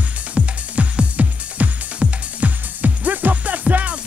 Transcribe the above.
Rip up that sound.